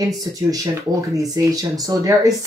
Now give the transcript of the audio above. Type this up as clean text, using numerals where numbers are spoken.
Institution, organization. So there is